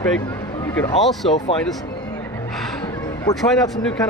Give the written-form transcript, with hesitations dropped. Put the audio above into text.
Bake. You can also find us. We're trying out some new kind